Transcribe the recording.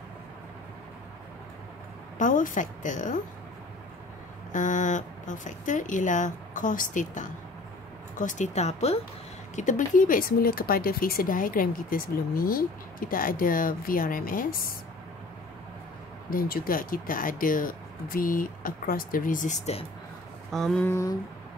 Power factor ialah cos theta. Cos theta apa? Kita pergi balik semula kepada phasor diagram kita sebelum ni. Kita ada VRMS dan juga kita ada V across the resistor.